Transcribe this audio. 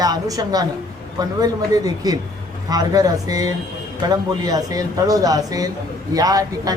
अनुषंगानं पनवेलमध्ये देखील खारघर असेल, कळंबोली असेल, तळोजा असेल, या ठिकाणी.